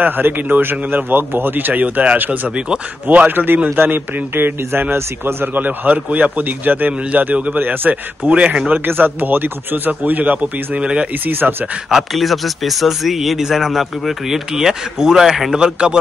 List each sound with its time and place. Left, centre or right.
0.0 s a man's voice: right; by 11.1 s centre
11.2 s a man's voice: right
11.9 s speech: centre